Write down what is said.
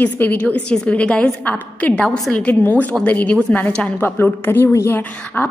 चीज़ पे वीडियो, इस चीज़ पे वीडियो। गाइज आपके डाउट से related most of the videos मैंने चैनल पर अपलोड करी हुई है। आप।